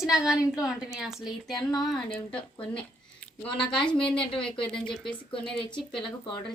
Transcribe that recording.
వచ్చినా కానీ ఇంట్లో ఉంటే నేను అసలు ఈ తిన్నాం అని ఉంటో కొన్ని ఇంకో నా కాంచి మేము తింటాం ఎక్కువ అని చెప్పేసి కొన్ని తెచ్చి పిల్లలకు పౌడర్.